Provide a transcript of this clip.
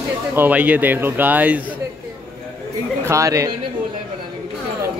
और भाई ये देख लो गाइस खा रहे हैं।